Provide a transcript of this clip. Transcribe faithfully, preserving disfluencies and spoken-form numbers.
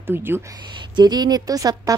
tujuh. Jadi ini tuh start.